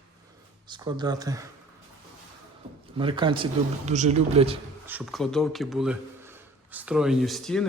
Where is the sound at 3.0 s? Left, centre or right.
Centre.